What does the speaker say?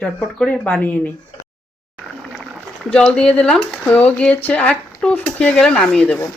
ঝটপট করে বানিয়ে নিই। জল দিয়ে দিলাম, হয়েও গিয়েছে, একটু শুকিয়ে গেলে নামিয়ে দেবো।